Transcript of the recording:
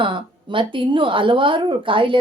ಮತ್ತು ಇನ್ನೂ ಹಲವಾರು ಕಾಯಿಲೆ.